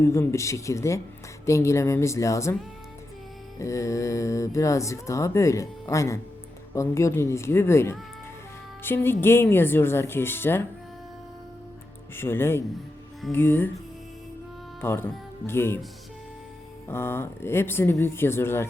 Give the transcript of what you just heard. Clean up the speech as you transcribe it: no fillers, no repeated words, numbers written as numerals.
Uygun bir şekilde dengelememiz lazım. Birazcık daha böyle. Aynen. Bakın, gördüğünüz gibi böyle. Şimdi game yazıyoruz arkadaşlar. Şöyle G, pardon, game. Aa, hepsini büyük yazıyoruz.